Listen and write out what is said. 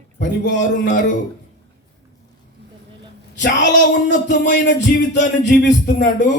పనివారున్నారు. చాలా ఉన్నతమైన జీవితాన్ని జీవిస్తున్నాడు.